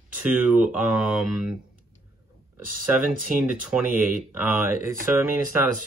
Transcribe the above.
To 17 to 28. So I mean, it's not as